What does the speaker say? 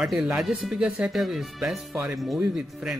But a larger speaker setup is best for a movie with friends.